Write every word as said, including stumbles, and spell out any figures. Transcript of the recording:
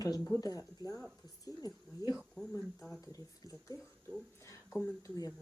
Буде для постійних моїх коментаторів, для тих, хто коментує.